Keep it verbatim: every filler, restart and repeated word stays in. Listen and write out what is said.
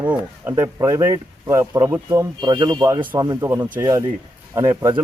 అంటే ప్రైవేట్ ప్ర- ప్రభుత్వం ప్రజలు భాగస్వామ్యంతో మనం చేయాలి అనే ప్రజలు.